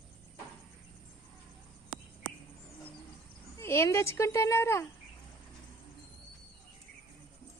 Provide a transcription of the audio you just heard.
ఏం తెచ్చుకుంటున్నావురా?